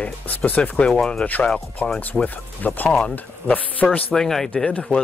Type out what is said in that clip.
Specifically, I wanted to try aquaponics with the pond. The first thing I did